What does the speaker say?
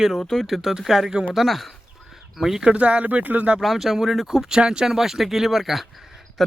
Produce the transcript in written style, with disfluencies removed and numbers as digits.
गेलो होतो, तिथं कार्यक्रम होता ना, मग इकडं जायला भेटलंच ना. पण आमच्या मुलीने खूप छान छान भाषणं केली बरं का. तर.